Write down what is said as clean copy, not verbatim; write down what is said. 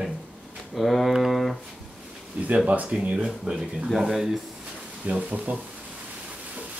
Is there a basking area where they can come out? Yeah, there is. You have a photo?